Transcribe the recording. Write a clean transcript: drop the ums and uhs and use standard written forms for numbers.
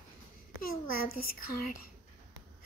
I love this card.